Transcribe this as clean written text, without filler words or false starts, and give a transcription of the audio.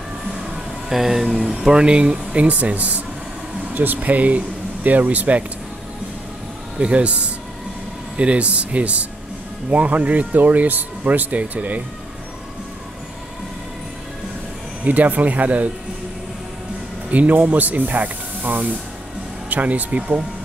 And burning incense, just pay their respect because it is his 130th birthday today. He definitely had an enormous impact on Chinese people.